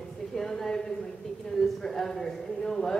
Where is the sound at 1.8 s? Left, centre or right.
Centre.